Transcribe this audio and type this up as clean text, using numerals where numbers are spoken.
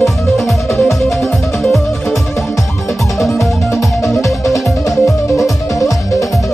(no speech)